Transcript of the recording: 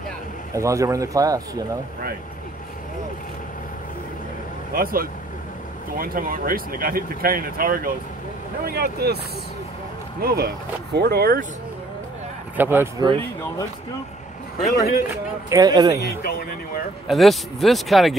As long as they were in the class, you know. Right. Well, that's like the one time I went racing, the guy in the tower goes, "Now we got this Nova, 4 doors, a couple extra doors, pretty, no hood scoop, trailer hitch, and this thing ain't going anywhere." And this kind of